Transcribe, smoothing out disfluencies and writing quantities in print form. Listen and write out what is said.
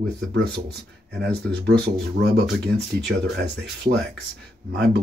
With the bristles. And as those bristles rub up against each other as they flex, my